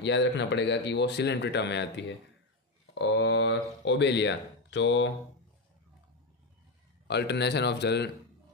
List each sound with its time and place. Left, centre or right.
0.0 s speech: left
7.1 s speech: left